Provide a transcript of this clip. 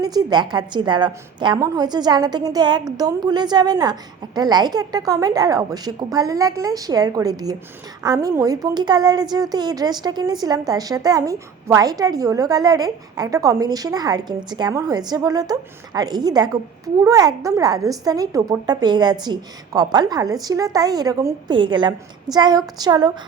কিনেছি দেখাচ্ছি, দাঁড়াও। কেমন হয়েছে জানাতে কিন্তু একদম ভুলে যাবে না। একটা লাইক, একটা কমেন্ট, আর অবশ্যই খুব ভালো লাগলে শেয়ার করে দিও। আমি ময়ূরপঙ্খী কালারের যেহেতু এই ড্রেসটা কিনেছিলাম, তার সাথে আমি হোয়াইট আর ইয়েলো কালারের একটা কম্বিনেশনে হার কিনেছি। কেমন হয়েছে বলো তো? আর এই দেখো, পুরো একদম রাজস্থানি টোপরটা পেয়ে গেছি। কপাল ভালো ছিল তাই এরকম পেয়ে গেলাম। যাই হোক, চলো।